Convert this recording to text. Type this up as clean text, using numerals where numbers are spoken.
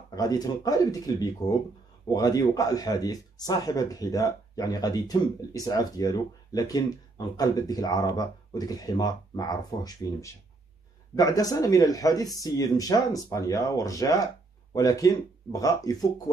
غادي تنقلب ديك البيكوب وغادي يوقع الحادث. صاحب هذا الحذاء يعني غادي يتم الإسعاف ديالو، لكن انقلبت ديك العربة وديك الحمار ما عرفوهش فين مشى. بعد سنة من الحادث السيد مشى لاسبانيا ورجع، ولكن بغى يفك.